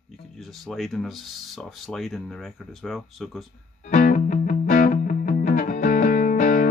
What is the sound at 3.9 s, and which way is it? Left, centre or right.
Music, left.